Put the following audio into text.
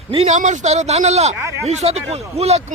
ನೀನ್ ಯಾಮಾರಿಸ್ತಾ ಇರೋದು, ನಾನಲ್ಲ. ನೀ ಇಷ್ಟೊತ್ತು ಕೂಲಾಗಿ.